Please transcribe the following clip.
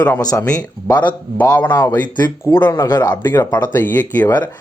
ராமசாமி பரத் பாவனா வைத்து கூடல் நகர் அப்படிங்கிற படத்தை இயக்கியவர்.